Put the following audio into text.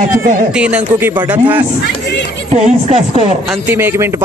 3 अंकों की बढ़त है। 23 का स्कोर। अंतिम 1 मिनट।